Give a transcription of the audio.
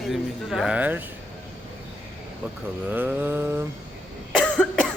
Bizim yer. Bakalım.